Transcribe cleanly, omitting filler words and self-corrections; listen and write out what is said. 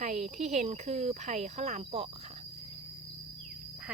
ไผ่ที่เห็นคือไผ่ข้าวหลามเปาะค่ะ